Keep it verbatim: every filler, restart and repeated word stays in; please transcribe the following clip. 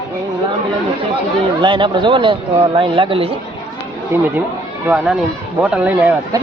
લાંબી લાંબી છેક સુધી લાઈન આપણે જોવો ને તો લાઈન લાગેલી છે ધીમે ધીમે. જો આ નાની બોટલ લઈને આવ્યા હતા.